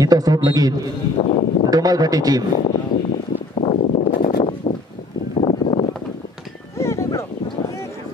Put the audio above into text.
नितो शॉट लगी डोमर घाटी टीम।